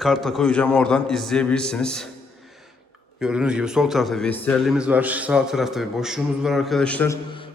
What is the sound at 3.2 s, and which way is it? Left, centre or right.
A man's voice, centre.